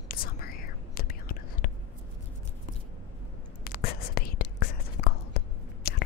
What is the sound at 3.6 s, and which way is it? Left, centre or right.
Whispering, left.